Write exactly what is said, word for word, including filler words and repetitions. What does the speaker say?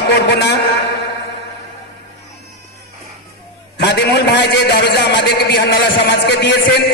করব না। খাদিমুল ভাই যে দরজা আমাদেরকে বৃহন্নলা সমাজকে দিয়েছেন।